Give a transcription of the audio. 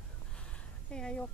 Ay, ayoko.